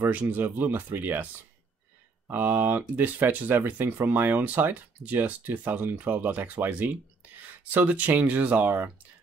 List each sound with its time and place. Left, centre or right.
0.0 s speech: centre
2.3 s speech: right